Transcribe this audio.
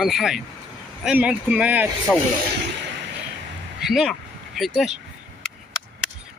الحيط. ما عندكم ما تصوروا حنا حيتاش.